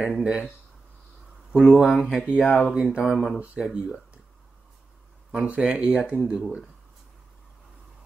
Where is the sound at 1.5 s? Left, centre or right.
Centre.